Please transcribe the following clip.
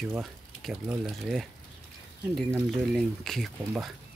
བ་རྒྱབ་ལོགས་ལ་རེད། འདི་རྣམ་གྲོལ་གླིང་གི་དགོན་པ།